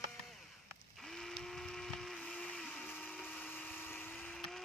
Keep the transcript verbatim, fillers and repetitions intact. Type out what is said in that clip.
(no speech)